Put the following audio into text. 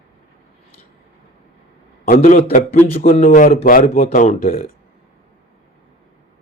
అందులో తప్పించుకున్న వారు పారిపోతూ ఉంటే.